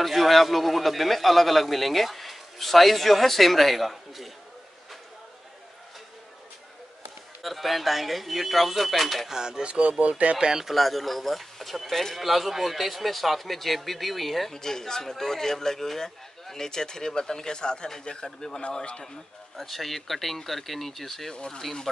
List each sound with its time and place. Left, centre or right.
0.0 s a man's voice: centre
7.4 s a man's voice: centre
9.3 s a sound: right
9.7 s speech: right
10.3 s a sound: right
10.6 s a man's voice: centre
12.2 s a man's voice: centre
14.5 s a man's voice: centre
19.5 s a man's voice: centre